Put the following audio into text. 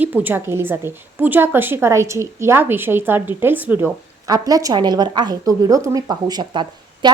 पूजा केली जाते. पूजा कशी करायची याविषयीचा डिटेल्स व्हिडिओ आपल्या चॅनेलवर आहे, तो व्हिडिओ तुम्ही पाहू शकतात.